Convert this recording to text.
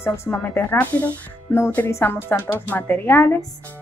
Son sumamente rápidos, no utilizamos tantos materiales.